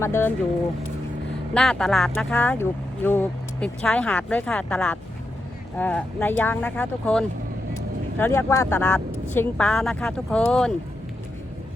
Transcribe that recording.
มาเดินอยู่ หน้าตลาดนะคะ อยู่ติดชายหาดเลยค่ะ ตลาด ในยางนะคะ ทุกคน เขาเรียกว่าตลาดชิงปลานะคะ ทุกคน